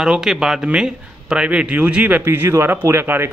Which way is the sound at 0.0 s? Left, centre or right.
Centre.